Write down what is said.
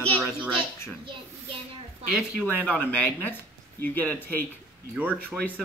Another resurrection. You get another flag. If you land on a magnet, you get to take your choice of